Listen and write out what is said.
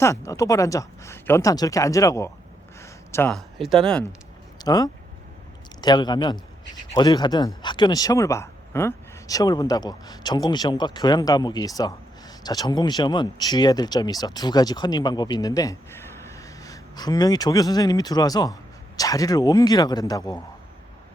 연탄 똑바로 앉아. 연탄 저렇게 앉으라고. 자, 일단은 대학을 가면 어딜 가든 학교는 시험을 봐. 어? 시험을 본다고. 전공시험과 교양 과목이 있어. 자, 전공시험은 주의해야 될 점이 있어. 두 가지 컨닝 방법이 있는데 분명히 조교 선생님이 들어와서 자리를 옮기라 그런다고.